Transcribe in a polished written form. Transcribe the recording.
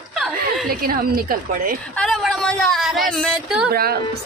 लेकिन हम निकल पड़े। अरे बड़ा मजा आ रहा है। मैं तो।